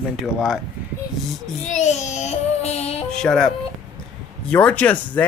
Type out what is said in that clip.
Been to a lot. Shut up. You're just there.